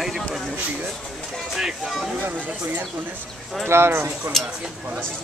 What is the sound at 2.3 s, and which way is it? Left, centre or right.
Speech, right.